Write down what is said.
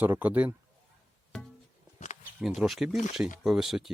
41. Він трошки більший по висоті.